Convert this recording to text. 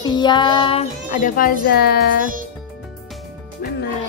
Via, ada Faza. Mana?